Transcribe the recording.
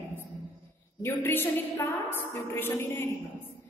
Nutrition in plants, nutrition in animals.